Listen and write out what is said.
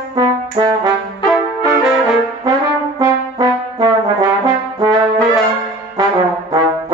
(no speech)